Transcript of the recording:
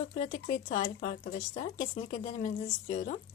Çok pratik bir tarif arkadaşlar. Kesinlikle denemenizi istiyorum.